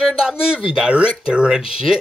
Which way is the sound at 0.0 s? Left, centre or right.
Right.